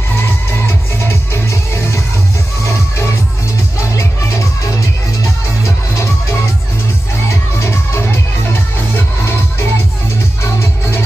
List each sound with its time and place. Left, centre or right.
0.1 s music: left
7.2 s music: left